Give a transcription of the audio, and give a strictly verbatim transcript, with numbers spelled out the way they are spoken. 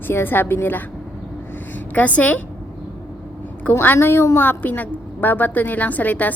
Sinasabi nila. Kasi, kung ano yung mga pinagbabato nilang salita.